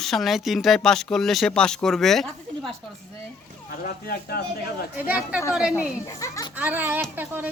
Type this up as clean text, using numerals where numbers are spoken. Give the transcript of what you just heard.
সমস্যা নেই, তিনটায় পাশ করলে সে পাশ করবে। এটা একটা করেনি আর একটা করে।